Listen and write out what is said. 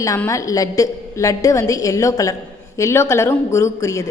இல்லாமல் லட்டு வந்து எல்லோ கலரும் குருவுக்குரியது.